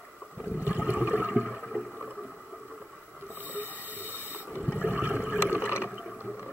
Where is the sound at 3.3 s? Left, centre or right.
Right.